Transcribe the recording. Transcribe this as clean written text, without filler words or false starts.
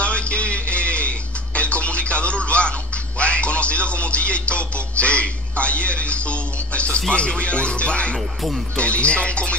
Sabe que el comunicador urbano, conocido como DJ Topo, sí, ayer en su espacio vía internet, él hizo un comentario.